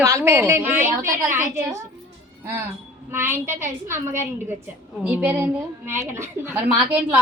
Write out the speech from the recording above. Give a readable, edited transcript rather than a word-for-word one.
వాళ్ళ పేర్లేంటి? ఎవరితో కలిసి వచ్చావు? మా ఆయనతో కలిసి మా అమ్మగారి ఇంటికి వచ్చా. నీ పేరేంటి? మేఘన. మరి మాకేంటి?